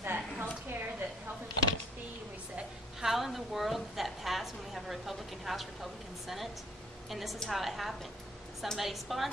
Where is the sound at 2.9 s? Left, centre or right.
Centre.